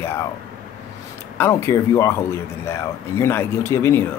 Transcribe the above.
Out. I don't care if you are holier than thou and you're not guilty of any of